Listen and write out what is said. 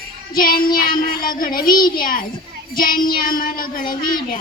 ज्यांनी आम्हाला घडविले आज, ज्यांनी आम्हाला घडविले.